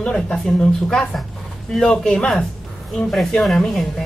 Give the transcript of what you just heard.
Lo está haciendo en su casa. Lo que más impresiona, mi gente,